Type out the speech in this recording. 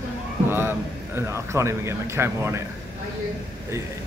And I can't even get my camera on it.